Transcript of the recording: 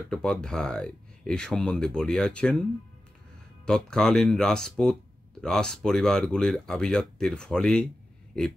চট্টোপাধ্যায় এই সম্বন্ধে বলিয়াছেন, তৎকালীন রাজপুত রাজপরিবারগুলির আভিজাত্যের ফলে এই